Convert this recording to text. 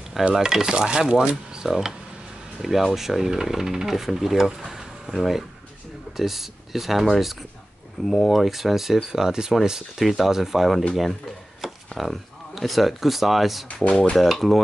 I like this. I have one, so maybe I will show you in different video. Anyway, this hammer is more expensive. This one is 3,500 yen. It's a good size for the glow.